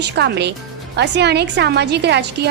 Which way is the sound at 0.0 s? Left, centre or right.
Right.